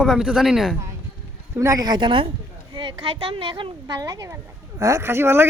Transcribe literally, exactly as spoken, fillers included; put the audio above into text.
আমি তো জানি না। তুমি না আগে খাইতা না? হ্যাঁ, খাইতাম না, এখন ভাল লাগে, ভাল লাগে। হ্যাঁ, খাসি ভালো লাগে।